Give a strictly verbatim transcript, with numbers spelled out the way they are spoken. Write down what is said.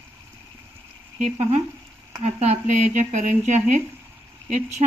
हे पहा, आता आपल्या या ज्या करंज्या आहेत या छान.